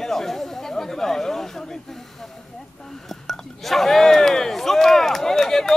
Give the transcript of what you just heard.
Super!